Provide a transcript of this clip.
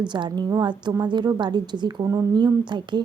জানিও। আর তোমাদেরও বাড়ির যদি কোনো নিয়ম থাকে।